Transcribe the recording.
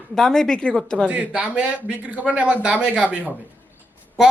দামে বিক্রি করতে পারবে। জি, দামে বিক্রি করবেন এবং দামে গাবি হবে।